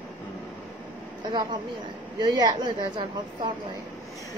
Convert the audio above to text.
อืม อาจารย์ท็อปมีอะไรเยอะแยะเลยแต่อาจารย์ท็อปซ่อนไว้